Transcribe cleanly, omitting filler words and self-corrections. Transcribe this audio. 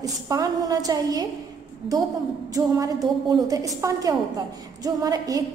Span होना चाहिए। दो जो हमारे दो पोल होते हैं, स्पान क्या होता है, जो हमारा एक